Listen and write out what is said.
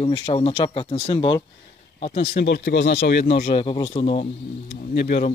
Umieszczały na czapkach ten symbol, a ten symbol tylko oznaczał jedno, że po prostu no, nie biorą.